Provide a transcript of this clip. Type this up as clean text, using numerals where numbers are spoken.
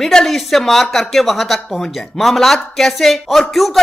Middle east से मार करके वहां तक पहुंच जाएं। मामलात कैसे और क्यों।